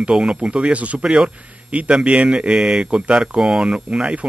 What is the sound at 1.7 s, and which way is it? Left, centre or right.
Speech, right.